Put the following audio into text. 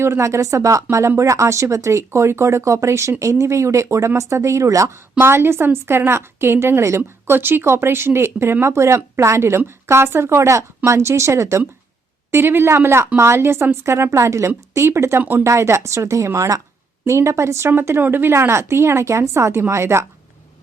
നഗരസഭ, മലമ്പുഴ ആശുപത്രി, കോഴിക്കോട് കോർപ്പറേഷൻ എന്നിവയുടെ ഉടമസ്ഥതയിലുള്ള മാലിന്യ സംസ്കരണ കേന്ദ്രങ്ങളിലും കൊച്ചി കോർപ്പറേഷന്റെ ബ്രഹ്മപുരം പ്ലാന്റിലും കാസർകോട് മഞ്ചേശ്വരത്തും തിരുവില്വാമല മാലിന്യ സംസ്കരണ പ്ലാന്റിലും തീപിടുത്തം ഉണ്ടായത് ശ്രദ്ധേയമാണ്. നീണ്ട പരിശ്രമത്തിനൊടുവിലാണ് തീയണയ്ക്കാൻ സാധ്യമായത്.